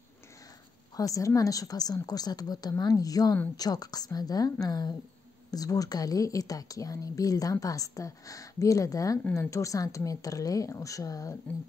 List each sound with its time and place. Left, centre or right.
0.9 s a woman's voice: left